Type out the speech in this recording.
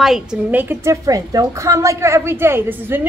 And make it different. Don't come like you're every day. This is a new.